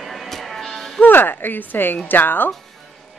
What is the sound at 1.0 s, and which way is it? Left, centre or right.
Speech, left.